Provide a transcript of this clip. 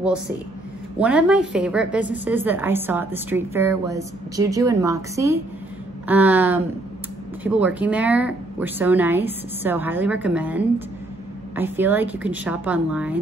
We'll see. One of my favorite businesses that I saw at the street fair was Juju and Moxie. The people working there were so nice, so highly recommend. I feel like you can shop online.